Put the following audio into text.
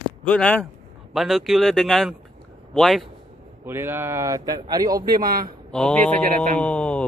Good ah. Binocular dengan wife. Boleh lah. Hari off day mah. Off day saja datang.